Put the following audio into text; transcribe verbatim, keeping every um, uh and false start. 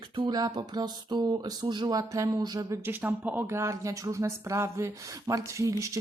Która po prostu służyła temu, żeby gdzieś tam poogarniać różne sprawy, martwiliście.